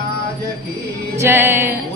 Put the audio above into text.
जय।